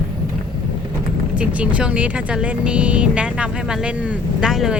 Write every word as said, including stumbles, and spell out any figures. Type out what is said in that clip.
จริงๆ ช่วงนี้ถ้าจะเล่นนี่แนะนำให้มาเล่นได้เลย